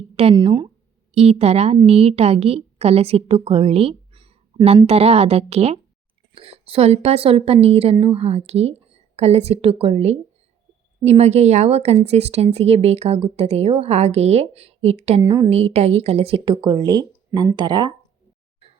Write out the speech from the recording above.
ಹಿಟ್ಟನ್ನು ಈ ಥರ ನೀಟಾಗಿ ಕಲಸಿಟ್ಟುಕೊಳ್ಳಿ. ನಂತರ ಅದಕ್ಕೆ ಸ್ವಲ್ಪ ಸ್ವಲ್ಪ ನೀರನ್ನು ಹಾಕಿ ಕಲಸಿಟ್ಟುಕೊಳ್ಳಿ. ನಿಮಗೆ ಯಾವ ಕನ್ಸಿಸ್ಟೆನ್ಸಿಗೆ ಬೇಕಾಗುತ್ತದೆಯೋ ಹಾಗೆಯೇ ಹಿಟ್ಟನ್ನು ನೀಟಾಗಿ ಕಲಸಿಟ್ಟುಕೊಳ್ಳಿ. ನಂತರ.